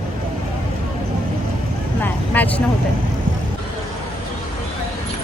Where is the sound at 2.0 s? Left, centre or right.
Centre.